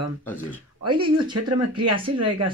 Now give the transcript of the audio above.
हजुर। अहिले यो क्षेत्रमा क्रियाशील रहेका।